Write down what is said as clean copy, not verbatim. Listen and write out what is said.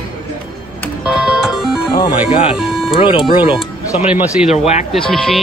Oh my God, brutal, brutal. Somebody must either whack this machine.